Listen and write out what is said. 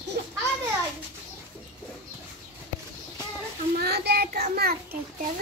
আমাদের।